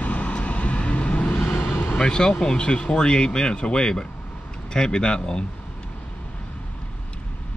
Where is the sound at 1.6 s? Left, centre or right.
Left.